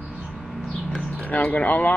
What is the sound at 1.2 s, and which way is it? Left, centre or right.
Speech, left.